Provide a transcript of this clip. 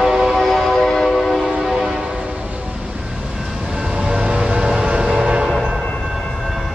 (no speech)